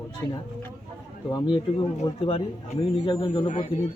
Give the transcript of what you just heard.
বলছি না। তো আমি এটুকু বলতে পারি, আমি নিজে একজন জনপ্রতিনিধি।